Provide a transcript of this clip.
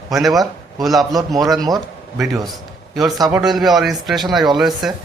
Whenever we will upload more and more videos. Your support will be our inspiration, I always say.